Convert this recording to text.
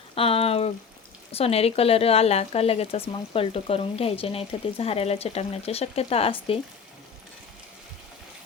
सोनेरी कलर आला का लगेचच मग पलटू करून घ्यायचे, नाही तर ते झाऱ्याला चिटकण्याची शक्यता असते.